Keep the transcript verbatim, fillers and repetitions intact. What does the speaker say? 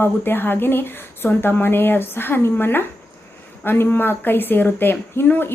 ಆಗುತ್ತೆ. ಹಾಗೆಯೇ ಸ್ವಂತ ಮನೆಯ ಸಹ ನಿಮ್ಮನ್ನು ನಿಮ್ಮ ಕೈ ಸೇರುತ್ತೆ. ಇನ್ನು.